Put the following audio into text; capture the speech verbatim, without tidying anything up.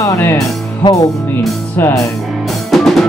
And hold me tight.